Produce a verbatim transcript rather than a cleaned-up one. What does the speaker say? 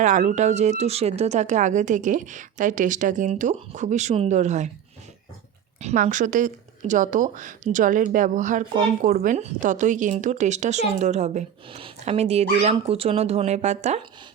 আর আলুটাও যেহেতু সেদ্ধ থাকে আগে থেকে, তাই টেস্টটা কিন্তু খুবই সুন্দর হয়। মাংসতে যত জলের ব্যবহার কম করবেন, ততই কিন্তু টেস্টটা সুন্দর হবে। আমি দিয়ে দিলাম কুচনো ধনে পাতা।